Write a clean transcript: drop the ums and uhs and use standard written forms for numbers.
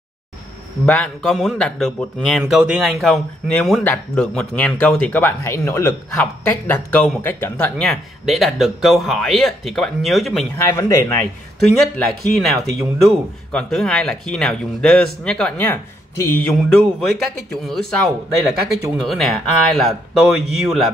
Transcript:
Bạn có muốn đạt được 1.000 câu tiếng Anh không? Nếu muốn đạt được 1.000 câu thì các bạn hãy nỗ lực học cách đặt câu một cách cẩn thận nha. Để đạt được câu hỏi thì các bạn nhớ cho mình hai vấn đề này. Thứ nhất là khi nào thì dùng do, còn thứ hai là khi nào dùng does nhé các bạn nhé. Thì dùng do với các cái chủ ngữ sau. Đây là các cái chủ ngữ nè, I là tôi, you là.